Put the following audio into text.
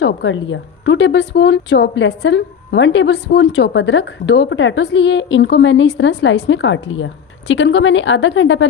Chop कर लिया। 2 tablespoon chop लहसुन, 1 टेबलस्पून चॉप अदरक, 2 पोटैटोज लिए, इनको मैंने इस तरह स्लाइस में काट लिया। चिकन को मैंने आधा घंटा पहले।